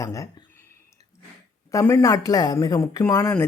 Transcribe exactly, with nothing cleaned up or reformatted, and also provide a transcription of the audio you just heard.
தமிழ்நாட்டில் மிக முக்கியமான.